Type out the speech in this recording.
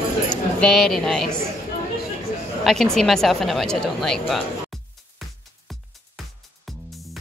Very nice. I can see myself in it, which I don't like, but.